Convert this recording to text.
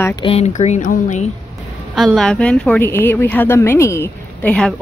Black and green only. 11.48, we have the mini. They have